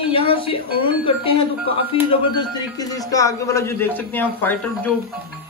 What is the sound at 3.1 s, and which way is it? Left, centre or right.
A man's voice, centre.